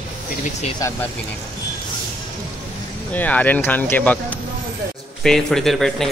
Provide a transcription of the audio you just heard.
फिर भी 6-7 बार पीने का। ये आर्यन खान के वक्त पे थोड़ी देर बैठने।